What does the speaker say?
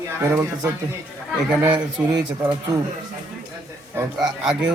করে বলতেছে এখানে চুরি হয়েছে, তারা চোর। আগে।